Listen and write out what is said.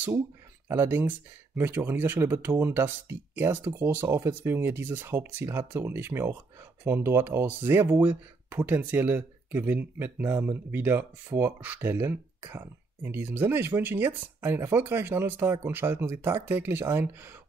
Zu. Allerdings möchte ich auch an dieser Stelle betonen, dass die erste große Aufwärtsbewegung hier dieses Hauptziel hatte und ich mir auch von dort aus sehr wohl potenzielle Gewinnmitnahmen wieder vorstellen kann. In diesem Sinne, ich wünsche Ihnen jetzt einen erfolgreichen Handelstag und schalten Sie tagtäglich ein,